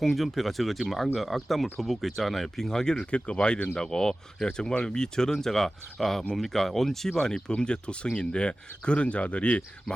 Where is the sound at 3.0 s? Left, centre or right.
Left.